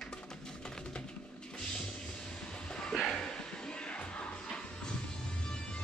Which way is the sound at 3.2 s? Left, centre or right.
Centre.